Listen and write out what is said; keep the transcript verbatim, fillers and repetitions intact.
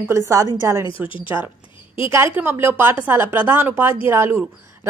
ర్యాంకులు సాధించాలని సూచించారు. ఈ కార్యక్రమంలో పాఠశాల ప్రధానోపాధ్యాయురాలు.